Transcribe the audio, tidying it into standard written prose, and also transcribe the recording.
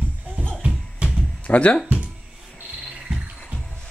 आजा।